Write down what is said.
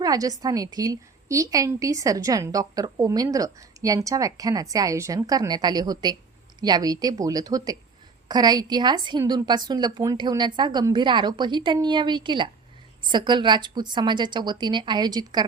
राजस्थान येथील ENT surgeon doctor Omendra यांच्या व्याख्यानाचे आयोजन करण्यात आले होते. यावेळी ते बोलत होते. खरा इतिहास हिंदूंपासून लपवून ठेवण्याचा गंभीर आरोपही त्यांनी यावेळी केला. सकल राजपूत समाजाच्या वतीने आयोजित.